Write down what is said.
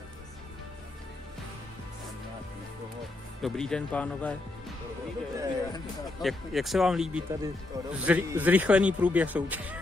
Dobrý den, pánové. Dobrý den. Jak se vám líbí tady zrychlený průběh soutěže?